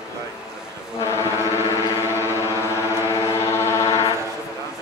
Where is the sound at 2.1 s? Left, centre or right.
Left.